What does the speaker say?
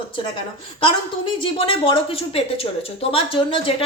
হচ্ছে না কেন? কারণ তুমি জীবনে বড় কিছু পেতে চলেছো। তোমার জন্য যেটা।